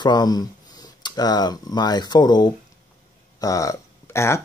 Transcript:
From my photo app.